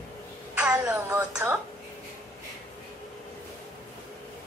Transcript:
Hello, Moto.